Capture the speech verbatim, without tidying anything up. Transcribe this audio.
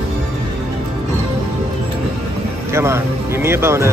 Come on, give me a bonus.